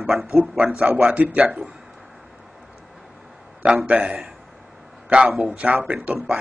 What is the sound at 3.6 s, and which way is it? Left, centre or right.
Speech, right.